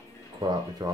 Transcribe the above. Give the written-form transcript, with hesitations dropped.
Quite up if.